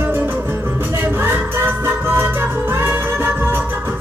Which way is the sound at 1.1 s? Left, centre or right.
Right.